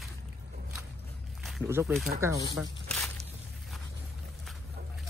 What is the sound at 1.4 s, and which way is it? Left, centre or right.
Speech, centre.